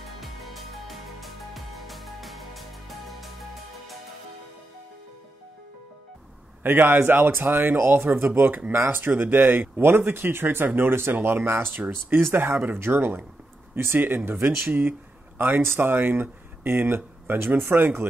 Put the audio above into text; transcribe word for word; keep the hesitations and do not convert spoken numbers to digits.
Hey guys, Alex Heyne, author of the book Master of the Day. One of the key traits I've noticed in a lot of masters is the habit of journaling. You see it in Da Vinci, Einstein, in Benjamin Franklin.